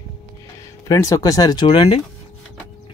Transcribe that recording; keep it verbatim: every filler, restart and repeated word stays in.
Friends ఒక్కసారి చూడండి.